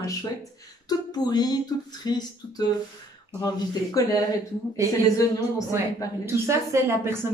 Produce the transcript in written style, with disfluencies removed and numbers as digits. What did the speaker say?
Chouette, toute pourrie, toute triste, toute enfin, vive des colères et tout. Et c'est les oignons dont Céline parlait. Tout ça, c'est la personne.